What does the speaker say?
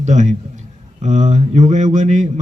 आहे. योगायोगाने.